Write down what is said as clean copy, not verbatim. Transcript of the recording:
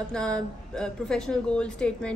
अपना professional goal statement.